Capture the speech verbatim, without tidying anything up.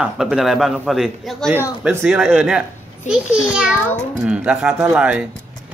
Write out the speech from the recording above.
มันเป็นอะไรบ้างครับฟารี แล้วก็ นี่เป็นสีอะไรเอ่ยเนี่ย สีเขียว อืมราคาเท่าไหร่?